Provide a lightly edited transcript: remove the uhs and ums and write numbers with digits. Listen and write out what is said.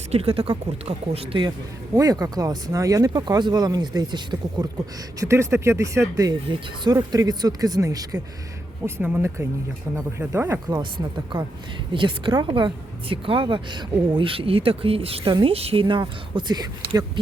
Скільки така куртка коштує? Ой, яка класна. Я не показувала, мені здається, що таку куртку. 459, 43% знижки. Ось на манекені, як вона виглядає, класна така, яскрава, цікава. Ой, і такі штани ще й на оцих, як